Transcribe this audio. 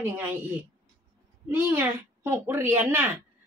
ยังไงอีก นี่ไงหกเหรียญน่ะ